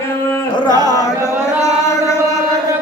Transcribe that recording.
Raghava Raghava.